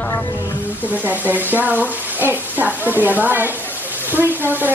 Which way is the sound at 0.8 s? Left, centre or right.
Right.